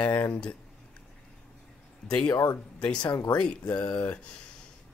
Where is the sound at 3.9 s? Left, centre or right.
Left.